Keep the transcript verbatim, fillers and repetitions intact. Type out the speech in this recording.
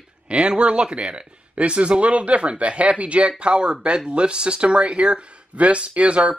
And we're looking at it. This is a little different. The HappiJac Power Bed Lift System right here. This is our